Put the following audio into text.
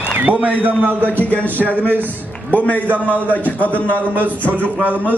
Bu meydanlardaki gençlerimiz, bu meydanlardaki kadınlarımız, çocuklarımız.